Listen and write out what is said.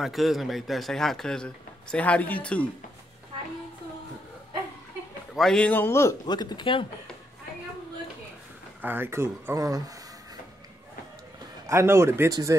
My cousin right there. Say hi, cousin. Say hi to YouTube. Hi, YouTube. Why you ain't gonna look? Look at the camera. I am looking. All right, cool. I know where the bitch is at.